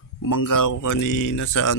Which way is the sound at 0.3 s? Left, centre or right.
Left.